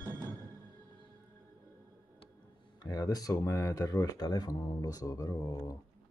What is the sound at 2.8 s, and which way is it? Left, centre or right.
Speech, left.